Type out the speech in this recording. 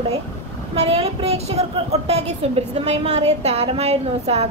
മലയാളി പ്രേക്ഷകർക്ക് ഒട്ടാകെ സുപരിചിതമായി മാറിയ താരമായിരുന്നു.